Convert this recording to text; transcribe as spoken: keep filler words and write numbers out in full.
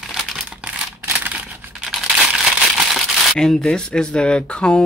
And this is the comb.